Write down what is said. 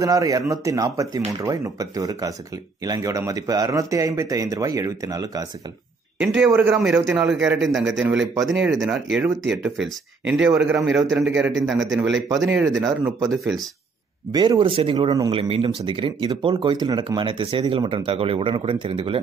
Dinar 243 ரூபாய் 31 காசுகள். இலங்கையோட மதிப்பு 655 ரூபாய் 74 காசுகள். இன்றைய ஒரு கிராம் 24 கேரட்டின் தங்கத்தின் விலை 17 தினார் 78 ஃபில்ஸ். இன்றைய ஒரு கிராம் 22 கேரட்டின் தங்கத்தின் விலை 17 தினார் 30 ஃபில்ஸ். வேறு ஒரு செய்திகளுடன் உங்களை மீண்டும் சந்திக்கிறேன். இதுபோல் குவைத்தில் நடக்கும் அனைத்து செய்திகள் மற்றும் தகவலை உடனுக்குடன் தெரிந்து கொள்ள.